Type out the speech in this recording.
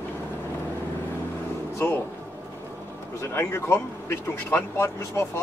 So, wir sind angekommen. Richtung Strandbad müssen wir fahren.